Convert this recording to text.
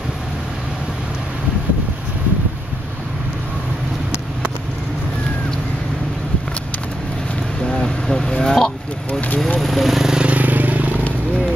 Cakep ya, you take photo.